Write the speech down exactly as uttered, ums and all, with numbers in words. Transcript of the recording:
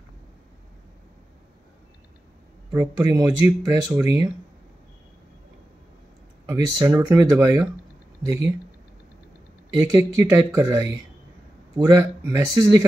Proper emoji press हो रही है। अभी सेंड बटन भी दबाएगा, देखिए एक एक की टाइप कर रहा है, ये पूरा मैसेज लिख।